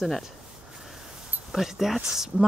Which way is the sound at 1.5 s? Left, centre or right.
Centre.